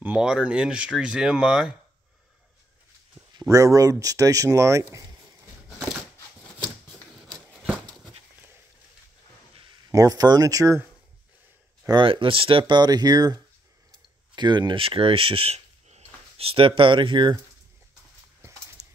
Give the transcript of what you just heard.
Modern Industries MI. Railroad station light. More furniture. All right, let's step out of here. Goodness gracious. Step out of here.